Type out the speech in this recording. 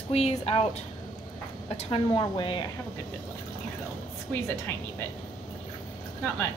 Squeeze out a ton more whey. I have a good bit left in here though. Let's squeeze a tiny bit. Not much.